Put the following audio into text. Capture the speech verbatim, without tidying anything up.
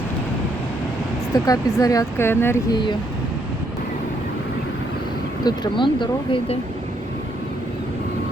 Це така підзарядка енергією. Тут ремонт дороги йде.